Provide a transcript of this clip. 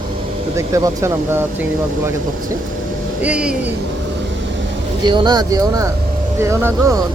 তো দেখতে পাচ্ছেন আমরা চিংড়ি মাছগুলোকে ধরছি। এই যেও না, যেও না, যেও না গো।